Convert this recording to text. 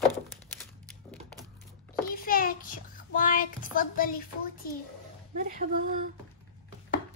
كيفك؟ شو أخبارك؟ تفضلي فوتي. مرحبا.